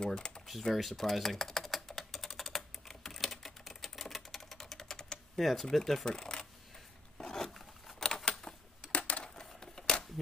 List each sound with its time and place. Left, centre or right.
0.0 s speech: left
0.5 s typing: centre
5.4 s speech: centre
6.0 s speech: centre
7.2 s a sound: centre
8.3 s typing: centre
8.9 s coin: left
9.3 s coin: centre